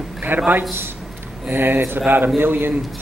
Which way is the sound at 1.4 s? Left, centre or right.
Right.